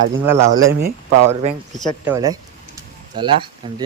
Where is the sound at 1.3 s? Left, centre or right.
Centre.